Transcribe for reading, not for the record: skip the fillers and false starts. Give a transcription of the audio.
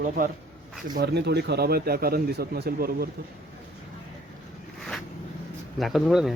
थोडंफार ते भरणी थोडी खराब आहे, त्या कारण दिसत नसेल बरोबर तर. झाकण उघडं नाही.